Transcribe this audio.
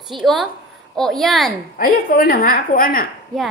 Si oh. Oh, yan. Ayaw ko na ha, ako ana. Yan.